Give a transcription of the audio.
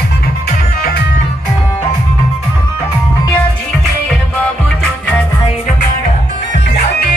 अधिके बाबू तू धधाइल बड़ा। लागे।